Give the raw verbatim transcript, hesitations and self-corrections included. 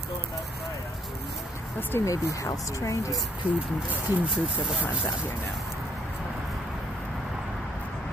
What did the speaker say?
Dusty may be house trained. He's peed and, peed and pooed several times out here now.